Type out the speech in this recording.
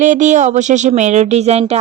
দিয়ে অবশেষে মেরুর ডিজাইনটা।